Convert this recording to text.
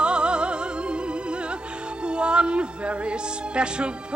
One very special.